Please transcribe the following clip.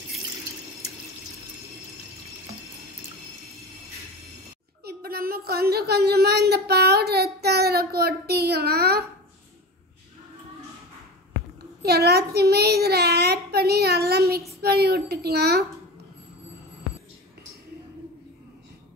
இப்போ நம்ம கொஞ்சம் கொஞ்சமாக இந்த பவுடர் எடுத்து அதில் கொட்டிக்கலாம். எல்லாத்தையுமே இதில் ஆட் பண்ணி நல்லா மிக்ஸ் பண்ணி விட்டுக்கலாம்.